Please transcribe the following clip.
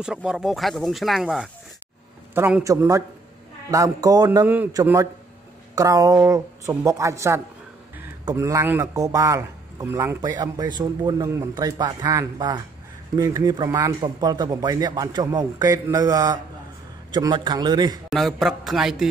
ស្រុកបរិបូរខេត្តកំពង់ឆ្នាំងបាទត្រង់ចំណុចដើមគោនិងចំណុចក្រោលសម្បុកអាចសត្វកម្លាំងនគរបាលកម្លាំង PM 304និងមន្ត្រីបរិស្ថានបាទមានគ្នាប្រមាណ7ទៅ8នាក់បានចុះមកអង្កេតនៅចំណុចខាងលើនេះនៅព្រឹកថ្ងៃទី។